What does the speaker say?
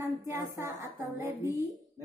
Senantiasa atau lebih.